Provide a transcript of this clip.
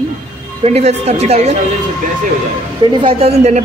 25-30,000? से हो जाएगा। 25,000 देने।